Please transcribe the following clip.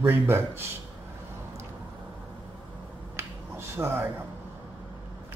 Reboots. So.